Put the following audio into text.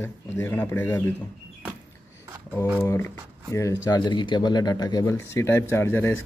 वो देखना पड़ेगा अभी तो। और ये चार्जर की केबल है, data cable, C type charger है।